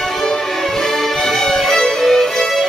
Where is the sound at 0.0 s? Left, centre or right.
Centre.